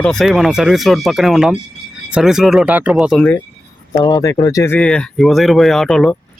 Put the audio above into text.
వస్తాయి. మనం service road పక్కనే ఉన్నాం. సర్వీస్ రోడ్లో ట్రాక్టర్ పోతుంది. తర్వాత ఇక్కడ వచ్చేసి ఈ ఉదయపోయే ఆటోలు.